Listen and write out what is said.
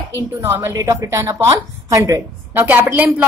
into normal rate of return upon 100. Now capital employed.